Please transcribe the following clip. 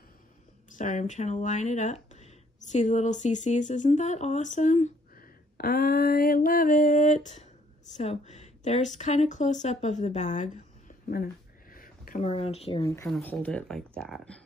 Sorry, I'm trying to line it up. See the little CCs? Isn't that awesome? I love it. So there's kind of close up of the bag. I'm gonna come around here and kind of hold it like that.